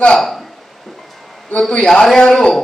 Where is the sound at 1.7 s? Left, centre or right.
Centre.